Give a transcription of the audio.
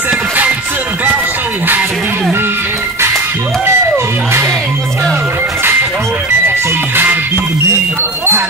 7-4 to the boss, show you how to be the man. Yeah, show you how to be the man. Show you how to be the man. How